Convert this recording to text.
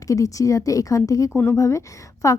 দিচ্ছি যাতে এখান থেকে কোনোভাবে ফাঁক।